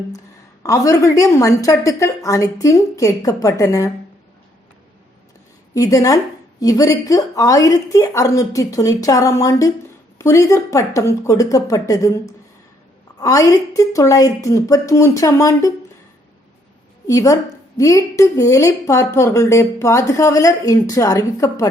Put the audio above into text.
அவர்களுடைய மன்றாட்டுக்கள் அனைத்தையும் கேட்கப்பட்டன. இதனால் இவருக்கு 1696ஆம் ஆண்டு புனிதர் பட்டம் கொடுக்கப்பட்டது. 1933ஆம் ஆண்டு இவர் வீட்டு வேலை பார்ப்பவர்களுடைய பாதுகாவலர் என்று அறிவிக்கப்பட்டார்.